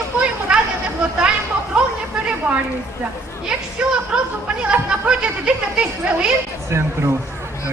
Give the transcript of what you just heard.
В коєму разі не глотаємо, бо кров не переварюється. Якщо кров зупинилась на протязі 10 хвилин, Центру.